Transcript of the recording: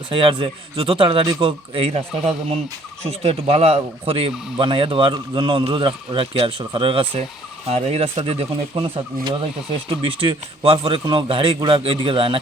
চাই আর যে যত তাড়াতাড়ি হোক এই রাস্তাটা যেমন সুস্থ একটু ভালো করে বানাইয়া দেওয়ার জন্য অনুরোধ রাখি আর সরকারের কাছে। আর এই রাস্তা দিয়ে দেখুন কোনো ইয়ে যাইতেছে, একটু বৃষ্টি হওয়ার পরে কোনো গাড়ি ঘোড়া এইদিকে যায় না।